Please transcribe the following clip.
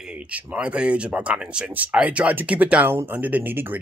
Page. My page is about common sense. I try to keep it down under the nitty gritty.